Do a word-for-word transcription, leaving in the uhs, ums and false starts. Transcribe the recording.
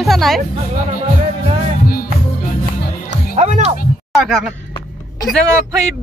मोसानाय जोङो फै।